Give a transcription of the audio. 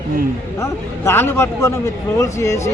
దాన్ని పట్టుకొని మీరు ట్రోల్స్ చేసి.